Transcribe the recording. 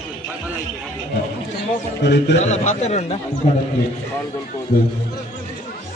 ಇದ್ರೆ.